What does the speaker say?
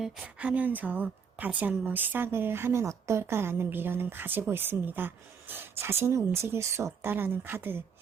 하면서 다시 한번 시작을 하면 어떨까라는 미련은 가지고 있습니다. 자신을 움직일 수 없다라는 카드.